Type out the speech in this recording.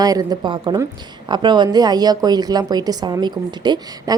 இருந்து பார்க்கணும். அப்புறம் வந்து ஐயா கோயிலுக்கெலாம் போயிட்டு சாமி கும்பிட்டுட்டு நாங்கள்.